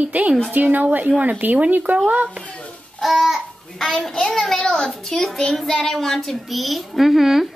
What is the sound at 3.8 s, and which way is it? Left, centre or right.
A child's voice, centre.